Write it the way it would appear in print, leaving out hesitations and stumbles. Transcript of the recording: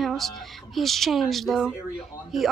House. He's changed though. He